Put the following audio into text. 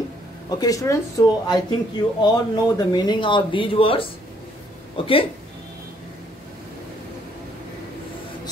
Okay students, so I think you all know the meaning of these words. Okay.